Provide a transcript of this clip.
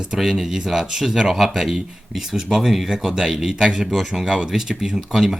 Zestrojenie diesla 3.0 HPI w ich służbowym Iveco Daily, tak żeby osiągało 250 koni.